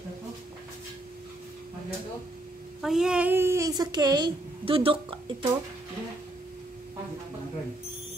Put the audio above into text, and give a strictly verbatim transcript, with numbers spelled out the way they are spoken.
Oh yeah, it's okay. Duduk ito.